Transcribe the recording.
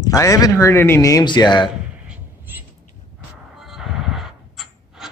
I haven't heard any names yet.